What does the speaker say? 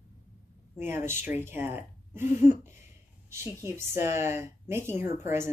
We have a stray cat. She keeps making her presence.